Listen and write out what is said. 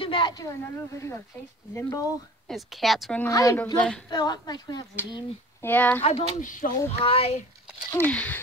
Back to another video of Chase Zimbo. There's cats running around over there. I just fell off my trampoline. Yeah. I bumped so high.